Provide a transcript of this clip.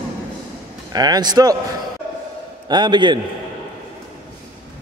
And stop. And begin.